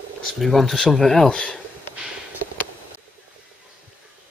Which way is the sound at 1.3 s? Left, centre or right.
Left.